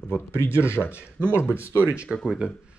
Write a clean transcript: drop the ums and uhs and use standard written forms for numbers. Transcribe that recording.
Вот придержать. Ну, может быть, storage какой-то.